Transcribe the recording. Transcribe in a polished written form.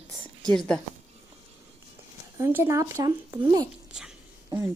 Girdi. Önce ne yapacağım? Bunu mu ekleyeceğim? Önce.